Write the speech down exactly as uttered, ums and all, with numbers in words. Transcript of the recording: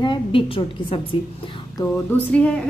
है बीटरूट की सब्ज़ी। तो दूसरी है।